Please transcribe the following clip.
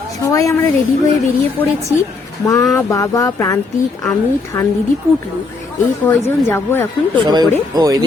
সবাই আমরা রেডি হয়ে বেরিয়ে পড়েছি। মা, বাবা, প্রান্তিক, আমি, ঠানদিদি, পুটলু, এই কয়জন যাব এখন টোটো করে।